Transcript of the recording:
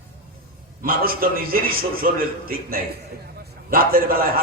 মানুষ তো নিজেরই শরীর ঠিক নাই, রাতের বেলায়।